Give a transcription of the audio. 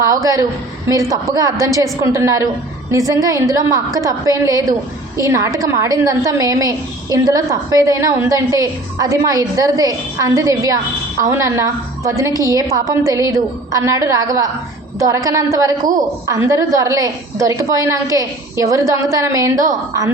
బావగారు, మీరు తప్పుగా అర్థం చేసుకుంటున్నారు. నిజంగా ఇందులో మా అక్క తప్పేం లేదు. ఈ నాటకం ఆడిందంతా మేమే. ఇందులో తప్పేదైనా ఉందంటే అది మా ఇద్దరిదే అంది దివ్య. అవునన్నా, వదినకి ఏ పాపం తెలీదు అన్నాడు రాఘవ. దొరకనంత వరకు అందరూ దొరలే, దొరికిపోయినాకే ఎవరు దొంగతనం ఏందో.